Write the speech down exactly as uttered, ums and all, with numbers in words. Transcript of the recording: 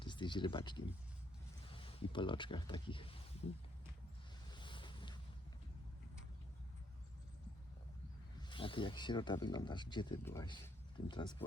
Ty jesteś rybaczkiem. I po loczkach takich. A ty jak sierota wyglądasz. Gdzie ty byłaś w tym transporcie?